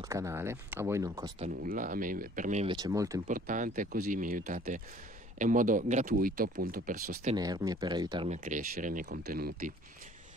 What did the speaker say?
Canale. A voi non costa nulla, per me invece è molto importante, così mi aiutate, è un modo gratuito appunto per sostenermi e per aiutarmi a crescere nei contenuti.